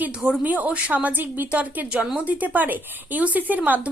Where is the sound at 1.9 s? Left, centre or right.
Centre.